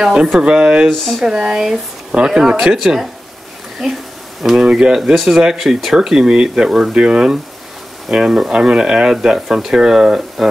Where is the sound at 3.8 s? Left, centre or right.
Centre.